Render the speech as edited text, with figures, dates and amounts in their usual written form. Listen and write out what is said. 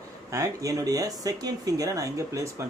And என்னுடைய second ஃபிங்கரை நான் இங்கே பிளேஸ் பண்ணுறேன்.